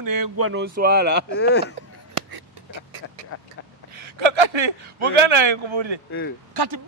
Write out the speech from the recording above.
Negwa n'oswala. Kakati muganda wange nkubulire. Kati.